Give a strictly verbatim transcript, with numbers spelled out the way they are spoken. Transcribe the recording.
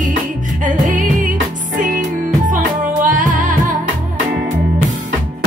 And listen for a while.